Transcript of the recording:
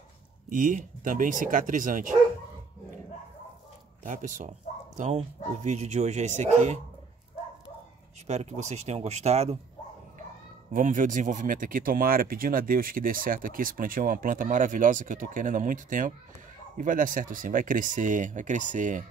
E também cicatrizante. Tá, pessoal? Então, o vídeo de hoje é esse aqui. Espero que vocês tenham gostado. Vamos ver o desenvolvimento aqui. Tomara, pedindo a Deus que dê certo aqui. Esse plantinho é uma planta maravilhosa que eu tô querendo há muito tempo. E vai dar certo sim, vai crescer, vai crescer.